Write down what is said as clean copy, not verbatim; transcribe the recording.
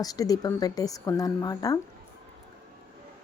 First దీపం పెట్టేసుకుంది అనమాట.